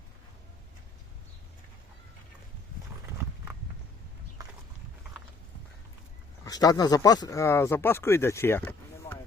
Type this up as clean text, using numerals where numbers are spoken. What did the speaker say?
Штатна запаску йде чи як? Немає.